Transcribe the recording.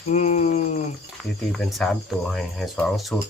อืม ตีเป็นสามตัวให้สองชุด